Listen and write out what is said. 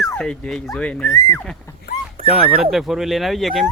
થઈ ગયો જોઈને. તમારે ભરતભાઈ ફોર વ્હીલ લઈને આવી ગયા કેમ?